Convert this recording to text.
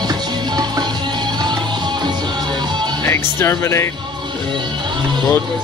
Exterminate. Good.